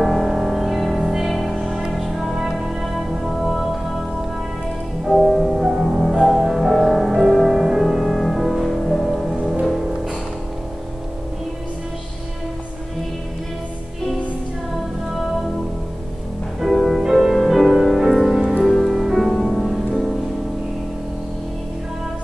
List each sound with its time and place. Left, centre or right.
0.0 s music: centre
5.0 s music: centre
16.6 s music: centre